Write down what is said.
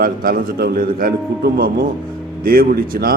తలంచటం లేదు. కానీ కుటుంబము దేవుడిచ్చిన.